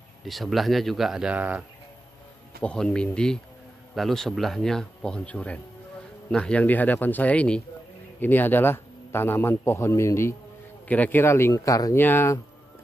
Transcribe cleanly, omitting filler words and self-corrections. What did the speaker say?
Di sebelahnya juga ada pohon mindi, lalu sebelahnya pohon suren. Nah, yang di hadapan saya ini adalah tanaman pohon mindi. Kira-kira lingkarnya